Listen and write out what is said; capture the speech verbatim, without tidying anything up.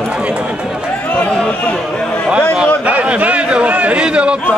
Ajmo, ajmo, ide lopta, ide lopta.